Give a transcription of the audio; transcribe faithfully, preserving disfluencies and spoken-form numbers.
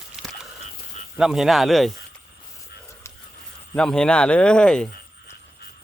น้ำเฮน่าเลย น้ำเฮน่าเลย